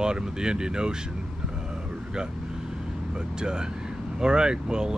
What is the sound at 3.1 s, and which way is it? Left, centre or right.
Speech, centre.